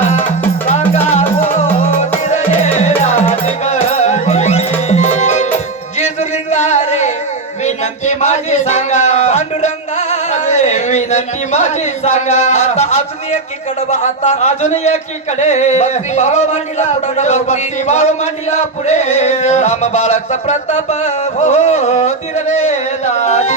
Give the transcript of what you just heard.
सांगा हो दिरले. जेजुरीला रे. विनंती माझी सांगा. पांडुरंगा. अरे विनंती माझी सांगा. आता अजून एकीकडे आता. अजून एकीकडे. भक्ती भाव मांडीला पुढे. भक्ती भाव मांडीला पुढे. राम बाळाचा प्रताप हो. हो दिरले.